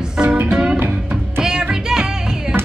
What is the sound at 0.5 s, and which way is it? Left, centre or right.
Music, centre.